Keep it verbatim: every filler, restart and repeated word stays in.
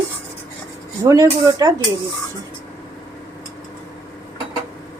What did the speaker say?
ধনে গুঁড়োটা দিয়ে দিচ্ছি।